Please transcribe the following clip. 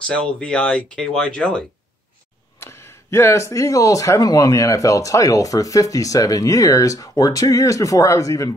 XLVI KY Jelly. Yes, the Eagles haven't won the NFL title for 57 years, or 2 years before I was even